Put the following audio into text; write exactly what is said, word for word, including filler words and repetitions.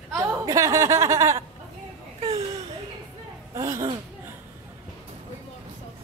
Oh. Okay, okay. Let me get a snack. Or you want